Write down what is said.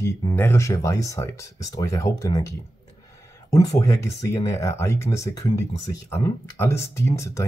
Die närrische Weisheit ist eure Hauptenergie. Unvorhergesehene Ereignisse kündigen sich an. Alles dient